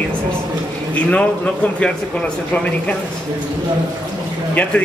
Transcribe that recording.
Y no confiarse con las centroamericanas. Ya te